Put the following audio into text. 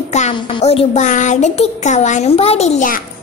ഒരുപാട് തിക്കാവാനും പാടില്ല.